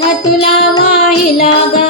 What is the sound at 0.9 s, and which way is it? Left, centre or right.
Child singing, left.